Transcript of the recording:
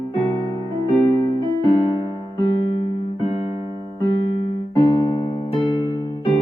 (no speech)